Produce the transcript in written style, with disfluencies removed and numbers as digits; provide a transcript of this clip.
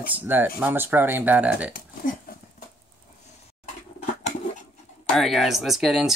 That Mama Sprout ain't bad at it. Alright guys, let's get into